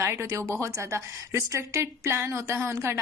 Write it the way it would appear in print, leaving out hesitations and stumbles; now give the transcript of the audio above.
Diet होती है वो बहुत ज़्यादा रिस्ट्रिक्टेड प्लान होता है उनका।